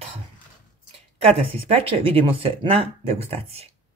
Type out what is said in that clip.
Kada se ispeče, vidimo se na degustaciji.